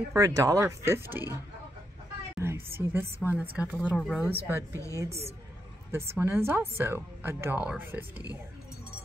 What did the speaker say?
For $1.50. I see this one that's got the little rosebud beads. This one is also $1.50.